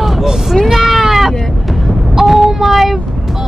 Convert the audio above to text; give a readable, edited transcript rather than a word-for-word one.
Snap! Oh my.